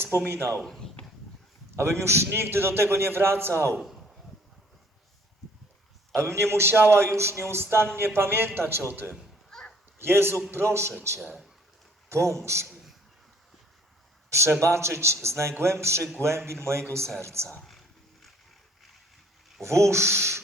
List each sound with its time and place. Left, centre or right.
0.1 s speech: right
1.7 s a man's voice: right
3.7 s a man's voice: centre
6.1 s a man's voice: right
7.2 s speech: right
7.6 s a man's voice: right
10.0 s a man's voice: right
12.0 s a man's voice: right
14.3 s a man's voice: right
17.6 s wild animals: centre
19.6 s speech: right